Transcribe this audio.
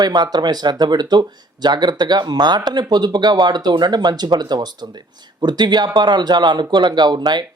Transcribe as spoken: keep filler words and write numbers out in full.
మాత్రమే శ్రద్ధ పెడుతూ జాగ్రత్తగా మాటని పొదుపుగా వాడుతూ ఉండండి, మంచి ఫలితం వస్తుంది. వృత్తి వ్యాపారాలు చాలా అనుకూలంగా ఉన్నాయి.